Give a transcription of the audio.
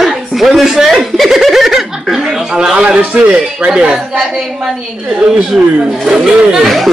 What did it say? I like to see it right there. Got their money again. Yeah.